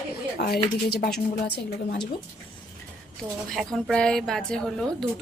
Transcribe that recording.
আর এদিকে যে বাসনগুলো আছে এগুলোকে মাজবো। তো এখন প্রায় বাজে হলো 2টো।